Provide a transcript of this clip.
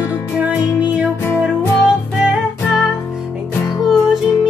Tudo que há em mim eu quero ofertar. Entrego de mim.